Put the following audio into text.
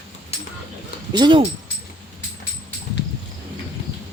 Bisa nyo.